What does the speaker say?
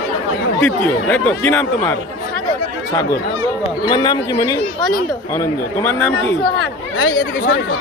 তৃতীয়, তাই তো? কি নাম তোমার? সাগর। তোমার নাম কি মনি? অনিন্দ। অনন্দ। তোমার নাম কি? সোহান।